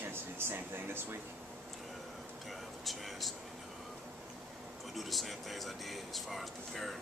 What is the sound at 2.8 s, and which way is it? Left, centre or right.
Speech, centre.